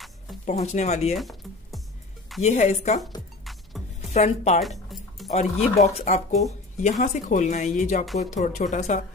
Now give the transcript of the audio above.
पहुंचने वाली है। ये है इसका फ्रंट पार्ट और ये बॉक्स आपको यहाँ से खोलना है। ये जो आपको थोड़ा छोटा सा।